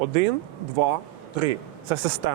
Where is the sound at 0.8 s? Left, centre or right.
Right.